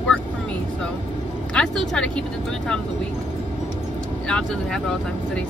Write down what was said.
Work for me, so I still try to keep it to 3 times a week. It obviously doesn't happen all the time because they